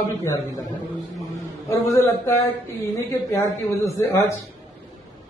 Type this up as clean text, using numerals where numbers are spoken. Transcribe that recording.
भी प्यार मिला है और मुझे लगता है कि इन्हीं के प्यार की वजह से आज।